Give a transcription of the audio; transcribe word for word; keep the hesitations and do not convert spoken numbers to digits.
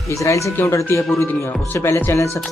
Israel से क्यों डरती है पूरी दुनिया? उससे पहले चैनल।